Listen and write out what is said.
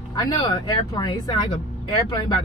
I know an airplane. It sounds like an airplane about